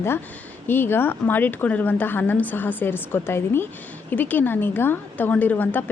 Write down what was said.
ಈಗ ಮಾಡಿಟ್ಕೊಂಡಿರುವಂಥ ಅನ್ನನೂ ಸಹ ಸೇರಿಸ್ಕೊತಾ ಇದ್ದೀನಿ. ಇದಕ್ಕೆ ನಾನೀಗ ತಗೊಂಡಿರುವಂಥ.